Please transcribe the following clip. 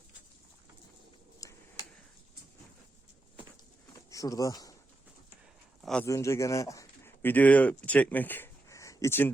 Şurada az önce gene videoyu çekmek için.